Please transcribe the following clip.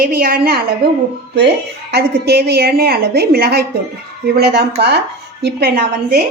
தேவையான அளவு உப்பு, அதுக்கு தேவையான அளவு மிளகாய்த்தூள், இவ்வளோதான்ப்பா. இப்போ நான் வந்து